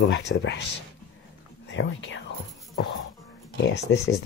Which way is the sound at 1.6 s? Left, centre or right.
Left.